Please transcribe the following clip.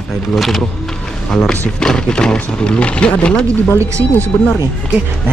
Santai dulu aja bro. Color shifter kita nggak usah dulu. Dia ada lagi di balik sini sebenarnya. Oke, nah.